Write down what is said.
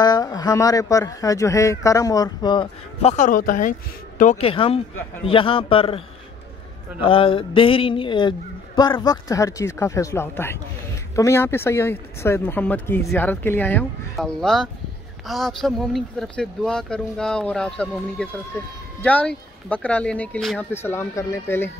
हमारे पर जो है करम और फ़ख्र होता है तो कि हम यहाँ पर देरी बर वक्त हर चीज़ का फ़ैसला होता है। तो मैं यहाँ पे सैयद मोहम्मद की ज़ियारत के लिए आया हूँ। अल्लाह आप सब मोमिनीन की तरफ से दुआ करूँगा और आप सब मोमिनीन की तरफ से जा रहे बकरा लेने के लिए यहाँ पे सलाम कर लें पहले।